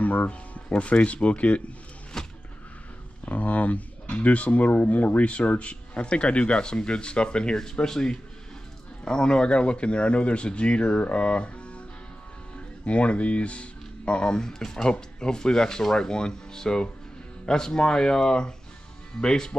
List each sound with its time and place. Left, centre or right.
0.0 s speech: left
0.7 s speech: left
2.1 s a sound: centre
3.3 s speech: left
12.8 s speech: left